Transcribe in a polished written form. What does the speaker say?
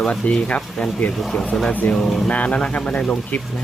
วัสดีครับแฟนเพจภูเขียวโซลาร์เซลล์นานแล้วนะครับไม่ได้ลงคลิปนะ